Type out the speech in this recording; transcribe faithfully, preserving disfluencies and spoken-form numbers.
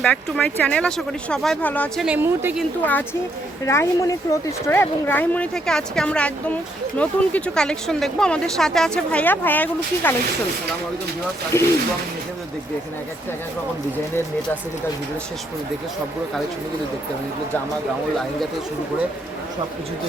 Back to my channel. আশা করি সবাই ভালো আছেন। এই মুহূর্তে কিন্তু আছি রাহিমণি ক্লথ স্টোরে এবং রাহিমণি থেকে আজকে আমরা একদম নতুন কিছু কালেকশন দেখবো। আমাদের সাথে আছে ভাইয়া। ভাইয়া, এগুলো কি কালেকশন? আসসালামু আলাইকুম ভিউয়ার্স, আজকে এগুলো আমি নেটের মধ্যে দেখবে। এখানে এক একটা এক এক রকম ডিজাইনের নেট আছে, কিন্তু ভিডিও শেষ করে দেখলে সবগুলো কালেকশন কিন্তু দেখতে পাবেন। এগুলো জামা, গাউন, লেহেঙ্গা থেকে শুরু করে সব কিছুতে।